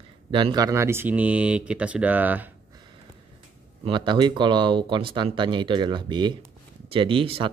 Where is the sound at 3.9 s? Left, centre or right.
Right.